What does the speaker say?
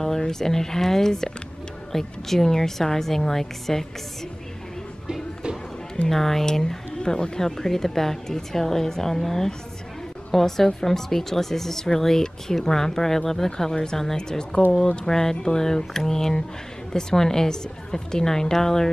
And it has like junior sizing, like 6, 9. But look how pretty the back detail is on this. Also from Speechless is this really cute romper. I love the colors on this. There's gold, red, blue, green. This one is $59.